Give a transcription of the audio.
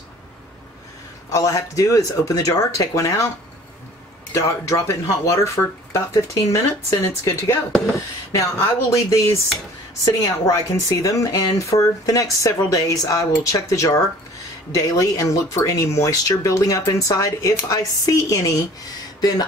All I have to do is open the jar, take one out, drop it in hot water for about 15 minutes, and it's good to go. Now, I will leave these sitting out where I can see them, and for the next several days, I will check the jar daily and look for any moisture building up inside. If I see any, then